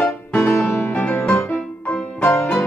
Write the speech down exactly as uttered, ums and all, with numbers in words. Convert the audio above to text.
(no speech)